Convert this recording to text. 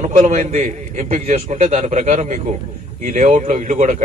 అనుకూలమైంది ఎంపిక చేసుకుంటే దాని ప్రకారం మీకు ఈ లేఅవుట్ లో ఇల్లు కూడా.